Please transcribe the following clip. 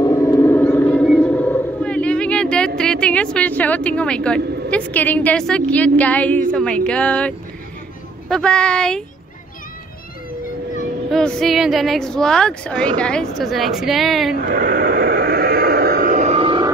We're leaving and they're treating us, we're shouting. Oh my god. Just kidding, they're so cute, guys. Oh my god. Bye bye. We'll see you in the next vlog. Sorry guys, it was an accident.